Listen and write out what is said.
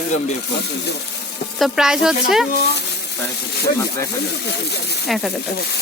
তো প্রাইস হচ্ছে প্রাইস হচ্ছে মাত্র 1000। 1000 টাকা।